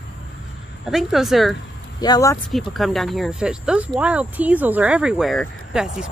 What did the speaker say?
I think those are, yeah, lots of people come down here and fish. Those wild teasels are everywhere. Guys, these